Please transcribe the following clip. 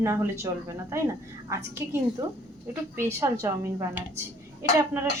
না হলে চলবে না, তাই না? আজকে কিন্তু একটু স্পেশাল চাউমিন বানাচ্ছি। এটা আপনারা।